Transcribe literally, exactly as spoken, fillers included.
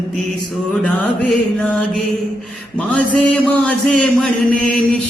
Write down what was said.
ती सोडावे लागे, माझे माझे म्हणणे.